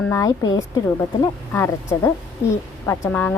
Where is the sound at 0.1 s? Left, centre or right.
Centre.